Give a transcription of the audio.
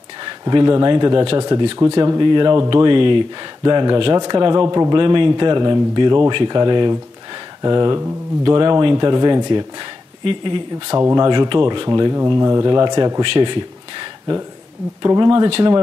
De pildă, înainte de această discuție, erau doi angajați care aveau probleme interne în birou și care doreau o intervenție sau un ajutor în relația cu șefii. Problema de cele mai